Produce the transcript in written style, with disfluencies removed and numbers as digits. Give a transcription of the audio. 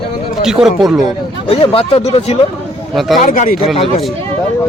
কি করে পড়লো? ওই যে বাচ্চা দুটো ছিল। মানে কার গাড়ি এটা? কার গাড়ি?